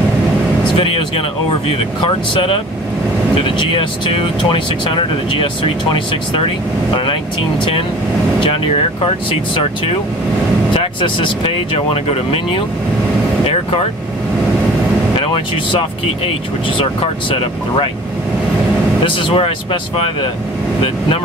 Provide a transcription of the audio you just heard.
This video is going to overview the cart setup through the GS2 2600 to the GS3 2630 on a 1910 John Deere Air Cart, Seedstar 2. To access this page, I want to go to Menu, Air Cart, and I want to choose soft key H, which is our cart setup at the right. This is where I specify the number